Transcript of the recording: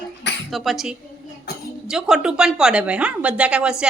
તો પછી જો ખોટું પણ પડે ભાઈ. હા, બધા કઈ હોશિયાર.